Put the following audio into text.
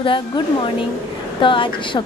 Good morning. তো আজ।